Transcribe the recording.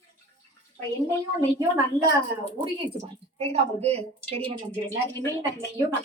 இப்போ எண்ணெயும் நெய்யும் நல்லா உருகிடுச்சு பாருங்க. தெரியுதா உங்களுக்கு? தெரியும் நினைக்கிறேன். எண்ணெயும் நெய்யும்.